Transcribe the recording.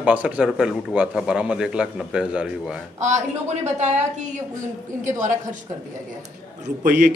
62,000 रुपये लूट हुआ था, बरामद 1,90,000 ही हुआ है। इन लोगों ने बताया कि इनके द्वारा खर्च कर दिया गया है। रुपये।